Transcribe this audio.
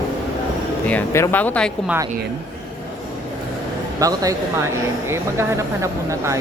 Ayan. Pero bago tayo kumain, eh maghahanap-hanap muna tayo.